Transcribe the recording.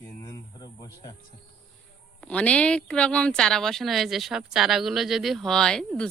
3 দিন ধরে বসে আছে। অনেক রকম চারা বসানো হয়েছে, সব চারাগুলো যদি হয় দু।